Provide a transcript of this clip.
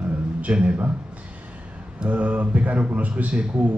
Geneva, pe care o cunoscuse cu